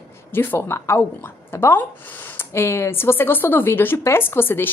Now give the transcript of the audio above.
De forma alguma, tá bom? Se você gostou do vídeo, eu te peço que você deixe